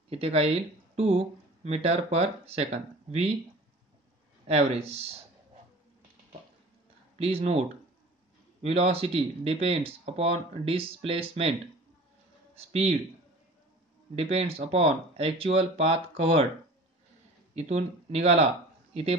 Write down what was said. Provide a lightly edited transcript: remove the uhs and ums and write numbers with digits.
इथे काय येईल? 2 meter per second. V average. Please note, velocity depends upon displacement, speed depends upon actual path covered. इथून निघाला, इथे.